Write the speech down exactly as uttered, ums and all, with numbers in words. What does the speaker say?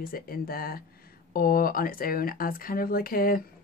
Use it in there or on its own as kind of like a